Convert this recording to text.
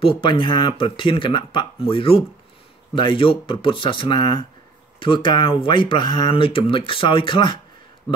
ពោះបញ្ហាប្រធានគណៈបកមួយរូបដែលយកព្រះពុទ្ធសាសនាធ្វើការវាយប្រហារនៅចំណុចខ្សោយខ្លះ។